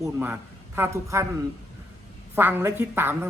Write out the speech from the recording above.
พูดมา ถ้าทุกท่าน ฟังและคิดตาม